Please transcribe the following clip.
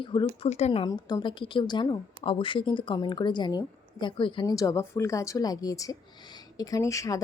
হলুদ ফুলটার নাম তোমরা কি কেউ জানো? অবশ্যই কিন্তু কমেন্ট করে জানিও। দেখো এখানে জবা ফুল গাছও লাগিয়েছে, এখানে সাদা।